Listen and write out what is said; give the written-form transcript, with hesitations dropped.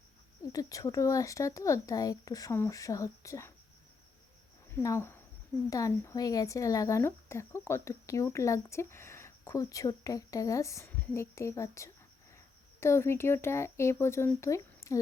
একটু ছোটো গাছটা তো, তাই একটু সমস্যা হচ্ছে। নাও ডান, হয়ে গেছে লাগানো। দেখো কত কিউট লাগছে, খুব ছোট্ট একটা গাছ, দেখতেই পাচ্ছ। তো ভিডিওটা এ পর্যন্তই।